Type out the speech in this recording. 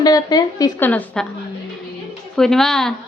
ఉండదు అత్తయ్య, తీసుకొని వస్తా. పూర్ణిమ.